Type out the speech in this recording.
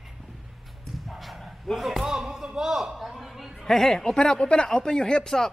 Move the ball, move the ball. Hey, hey, open up, open up, open your hips up.